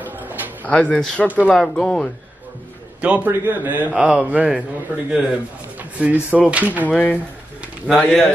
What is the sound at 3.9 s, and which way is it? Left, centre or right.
Speech, centre.